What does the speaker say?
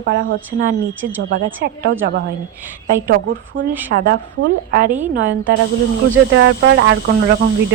করা হচ্ছে না। আর নিচে জবা গাছে একটাও জবা হয়নি, তাই টগর ফুল, সাদা ফুল আর এই নয়নতারাগুলো নিয়ে পুজো দেওয়ার পর আর কোনো রকম ভিডিও।